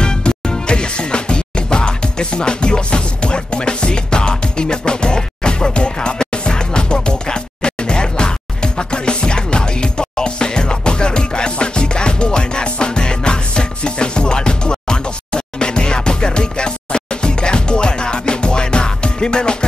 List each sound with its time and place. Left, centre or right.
0.0 s music: left